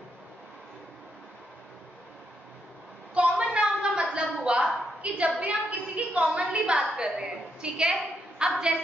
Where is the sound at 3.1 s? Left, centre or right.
Right.